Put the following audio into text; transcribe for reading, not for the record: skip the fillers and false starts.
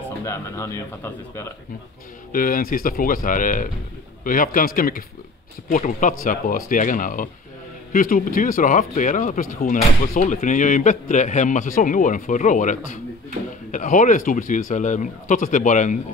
Som det är, men han är ju en fantastisk spelare. En sista fråga så här. Vi har haft ganska mycket supportrar på plats här på Stegarna. Och hur stor betydelse det har haft för era prestationer här på Solli? För ni gör ju en bättre hemmasäsong i år än förra året. Har det stor betydelse eller trots att det är bara en